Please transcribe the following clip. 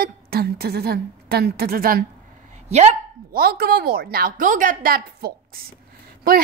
Dun, dun, dun, dun, dun, dun, dun. Yep, welcome aboard. Now go get that fox. But